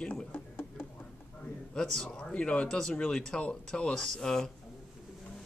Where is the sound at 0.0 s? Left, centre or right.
Centre.